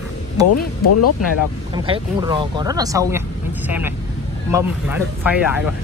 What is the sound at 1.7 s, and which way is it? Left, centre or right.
Speech, centre.